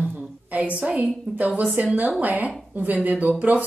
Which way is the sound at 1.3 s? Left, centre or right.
Right.